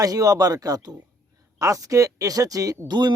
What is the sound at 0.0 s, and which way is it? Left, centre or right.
Speech, right.